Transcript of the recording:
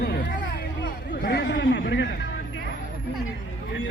పరిగెత్తాలమ్మా, పరిగెత్తాలి.